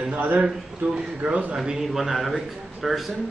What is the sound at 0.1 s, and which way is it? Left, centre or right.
Speech, right.